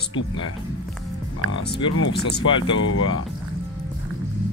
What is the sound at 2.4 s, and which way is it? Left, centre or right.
Speech, centre.